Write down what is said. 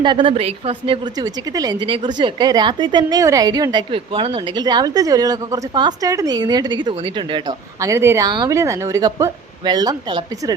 ഉണ്ടാക്കുന്ന ബ്രേക്ക്ഫാസ്റ്റിനെ കുറിച്ച് ഉച്ചയ്ക്കത്തെ ലഞ്ചിനെ കുറിച്ചും ഒക്കെ രാത്രി തന്നെ ഒരു ഐഡിയ ഉണ്ടാക്കി വെക്കുകയാണെന്നുണ്ടെങ്കിൽ രാവിലത്തെ ജോലികളൊക്കെ കുറച്ച് ഫാസ്റ്റായിട്ട് നീങ്ങുന്നതായിട്ട് എനിക്ക് തോന്നിയിട്ടുണ്ട് കേട്ടോ. അങ്ങനെ ദേ രാവിലെ തന്നെ ഒരു കപ്പ് വെള്ളം തിളപ്പിച്ച്.